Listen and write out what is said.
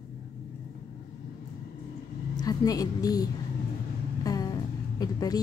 هتنقل ليه البريد.